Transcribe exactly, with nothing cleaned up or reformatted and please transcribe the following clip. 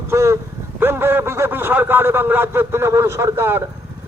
কেন্দ্রের বিজেপি সরকার এবং রাজ্যের তৃণমূল সরকার।